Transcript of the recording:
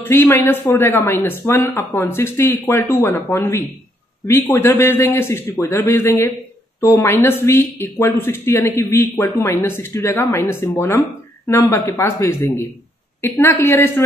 3 minus 4 हो जाएगा -1 upon 60 equal to 1 upon v। V को इधर भेज देंगे, 60 को इधर भेज देंगे, तो minus v equal to 60 यानी कि v equal to -60 हो जाएगा, माइनस सिंबल हम नंबर के पास भेज देंगे। इतना क्लियर है स्टूडेंट।